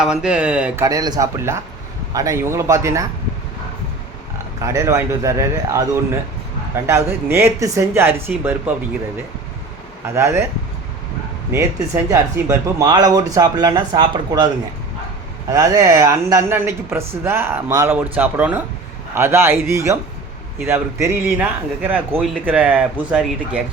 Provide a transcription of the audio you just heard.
வந்து கடையில் சாப்பிட்லாம். ஆனால் இவங்களும் பார்த்தீங்கன்னா கடையில் வாங்கிட்டு வந்தாரு, அது ஒன்று. ரெண்டாவது நேற்று செஞ்ச அரிசியும் பருப்பு அப்படிங்கிறது. அதாவது நேற்று செஞ்ச அரிசியும் பருப்பு மாலை போட்டு சாப்பிட்லான்னா சாப்பிடக்கூடாதுங்க. அதாவது அந்த அன்னைக்கு ப்ரெஸ்ஸு தான் மாலை போட்டு சாப்பிடணும். அதான் ஐதீகம். இது அவருக்கு தெரியலனா அங்கே இருக்கிற கோயிலில் இருக்கிற பூசாரிக்கிட்ட கேட்க.